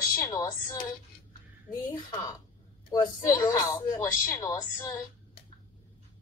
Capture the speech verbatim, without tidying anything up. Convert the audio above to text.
是罗斯。你好，我是你好，罗斯。我是罗斯。